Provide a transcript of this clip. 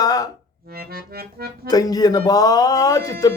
ತಂಗಿಯನ್ನು ಬಾ ಚಿತ್ತ.